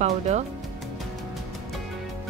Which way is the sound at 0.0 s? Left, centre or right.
Centre.